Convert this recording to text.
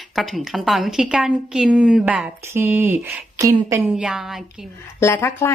ก็ถึงขั้นตอนวิธีการกินแบบที่กินเป็นยากิน และถ้าใคร